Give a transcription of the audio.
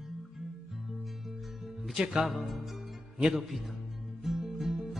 Gdzie kawa niedopita.